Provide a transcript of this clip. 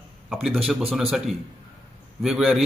आपली दहशत बसवण्यासाठी वेगवेगळ्या.